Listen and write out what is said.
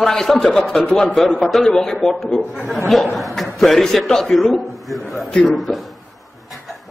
Orang Islam dapat bantuan baru, padahal ya wonge podo. Mau baris tok dirubah.